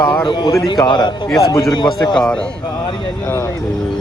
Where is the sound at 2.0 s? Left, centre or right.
Centre.